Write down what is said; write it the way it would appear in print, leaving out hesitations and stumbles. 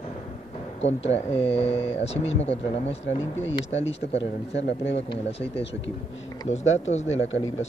Asimismo contra la muestra limpia y está listo para realizar la prueba con el aceite de su equipo. Los datos de la calibración.